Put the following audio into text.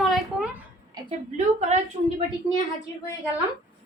আলাইকুম। একটা blue colour Chundi batik নিয়ে হাজির হয়ে গেলাম।